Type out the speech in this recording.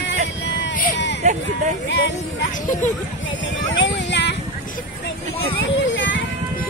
Dance, dance, dance.